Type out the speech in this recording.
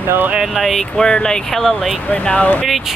No, and like we're like hella late right now. Pretty.